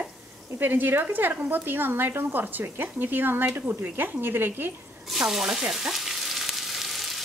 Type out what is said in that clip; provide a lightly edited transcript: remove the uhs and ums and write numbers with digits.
ഈ പെരുംജീരകമൊക്കെ ചേർക്കുമ്പോൾ തീ നന്നായിട്ടൊന്ന് കുറച്ച് വെക്കുക. ഇനി തീ നന്നായിട്ട് കൂട്ടി വെക്കുക. ഇനി ഇതിലേക്ക് സവോള ചേർക്കാം.